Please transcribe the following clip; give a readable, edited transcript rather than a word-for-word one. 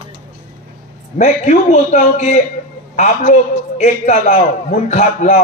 मैं क्यों बोलता हूं कि आप लोग एकता लाओ, मुनखात लाओ।